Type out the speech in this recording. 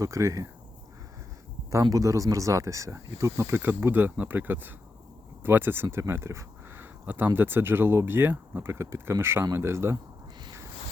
До криги. Там буде розмерзатися. І тут, наприклад, буде, 20 см. А там, де це джерело б'є, наприклад, під камишами десь, да?